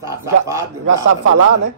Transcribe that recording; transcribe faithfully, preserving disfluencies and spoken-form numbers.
Já, safado, já sabe falar, né?